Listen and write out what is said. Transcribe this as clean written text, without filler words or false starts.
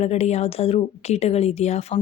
ಒಳಗಡೆ ಯಾವುದಾದ್ರೂ ಕೀಟಗಳಿದೆಯಾ?